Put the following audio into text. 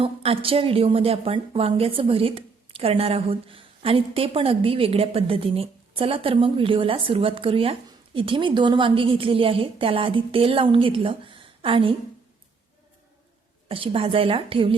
आजच्या व्हिडिओमध्ये आपण वांग्याचं भरीत करणार आहोत आणि ते पण अगदी वेगळ्या पद्धतीने. चला तर मग व्हिडिओला सुरुवात करूया. इथे मी 2 वांगी घेतलेली आहे, त्याला आधी तेल लावून घेतलं आणि अशी भाजायला ठेवली.